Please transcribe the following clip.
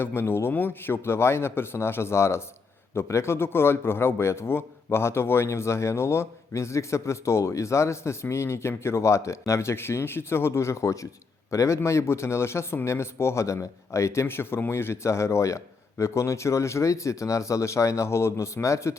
В минулому, що впливає на персонажа зараз. До прикладу, король програв битву, багато воїнів загинуло, він зрікся престолу і зараз не сміє ніким керувати, навіть якщо інші цього дуже хочуть. Привид має бути не лише сумними спогадами, а й тим, що формує життя героя. Виконуючи роль жриці, Тенар залишає на голодну смерть.